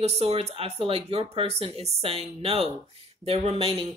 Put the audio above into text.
Of Swords, I feel like your person is saying no. They're remaining